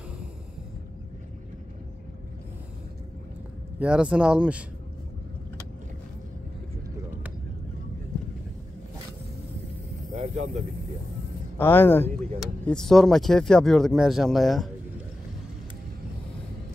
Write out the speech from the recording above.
Yarısını almış. Mercan da bitti ya. Aynen. Hiç sorma, keyif yapıyorduk mercanla ya.